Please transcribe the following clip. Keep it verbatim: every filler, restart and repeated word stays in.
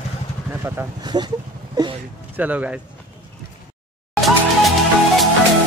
नहीं पता। चलो गाइस।